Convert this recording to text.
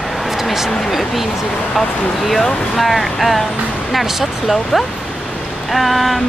Of tenminste niet in mijn uppie, natuurlijk altijd met Rio. Maar naar de stad gelopen.